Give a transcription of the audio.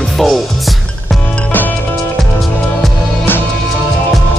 Folds.